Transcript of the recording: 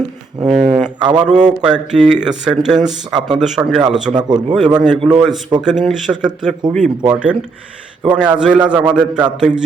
আবারও কয়েকটি সেন্টেন্স আপনাদের সঙ্গে আলোচনা করব এবং এগুলো স্পোকেন ইংলিশের ক্ষেত্রে খুবই ইম্পর্টেন্ট এবং as well as আমাদের প্রাত্যহিক।